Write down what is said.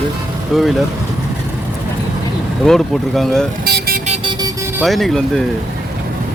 Two wheeler road போட்டிருக்காங்க. பயணிகள் வந்து.